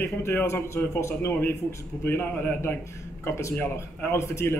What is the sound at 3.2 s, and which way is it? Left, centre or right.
Speech, left.